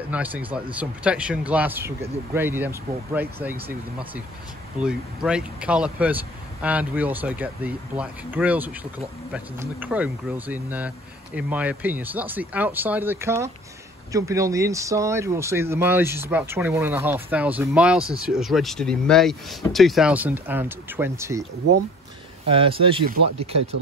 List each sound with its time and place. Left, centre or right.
0.1 s speech: centre
4.7 s speech: centre
22.5 s speech: centre